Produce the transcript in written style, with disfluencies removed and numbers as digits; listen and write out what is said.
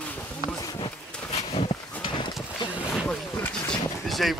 Җәй.